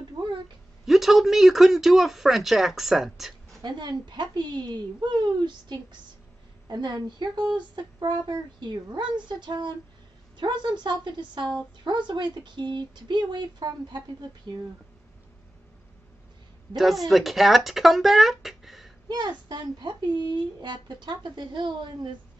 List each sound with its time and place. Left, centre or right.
0.8 s speech: centre
3.6 s a woman's voice: right
16.7 s speech: centre
19.0 s a child's voice: right